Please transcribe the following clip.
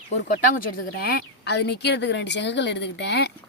ஒரு கொட்டாங்குச்சி எடுத்துக்கிறேன். அது நிற்கிறதுக்கு 2 செங்கற்கள் எடுத்துக்கிட்டேன்.